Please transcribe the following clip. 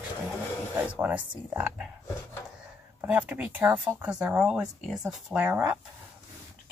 I hope you guys want to see that. But I have to be careful because there always is a flare up.